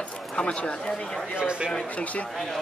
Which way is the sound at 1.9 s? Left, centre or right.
Left.